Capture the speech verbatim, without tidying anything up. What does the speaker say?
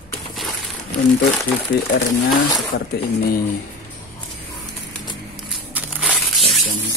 Untuk D V R-nya seperti ini. Bagian.